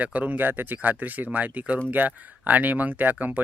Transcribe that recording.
करून घ्या, त्याची खात्रीशीर माहिती करून घ्या आणि मग त्या कंपनी.